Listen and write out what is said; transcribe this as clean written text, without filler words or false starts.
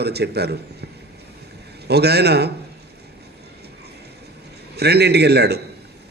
చెప్పారు. ఒక ఆయన ఫ్రెండ్ ఇంటికి వెళ్ళాడు.